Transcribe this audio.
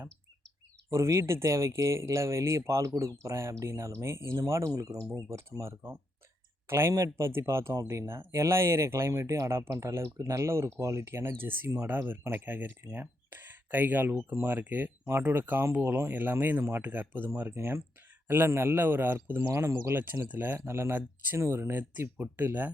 ஒரு வீட்டு தேவைக்கு இல்லை வெளியே பால் கொடுக்க போகிறேன் அப்படின்னாலுமே இந்த மாடு உங்களுக்கு ரொம்பவும் பொருத்தமாக இருக்கும். கிளைமேட் பற்றி பார்த்தோம் அப்படின்னா எல்லா ஏரியா கிளைமேட்டையும் அடாப்ட் பண்ணுற அளவுக்கு நல்ல ஒரு குவாலிட்டியான ஜெர்சி மாடாக விற்பனைக்காக இருக்குங்க. கை கால் ஊக்கமாக இருக்குது. மாட்டோட காம்பு வளம் எல்லாமே இந்த மாட்டுக்கு அற்புதமாக இருக்குங்க. நல்ல நல்ல ஒரு அற்புதமான முகலட்சணத்தில் நல்ல நச்சுன்னு ஒரு நெத்தி பொட்டில்.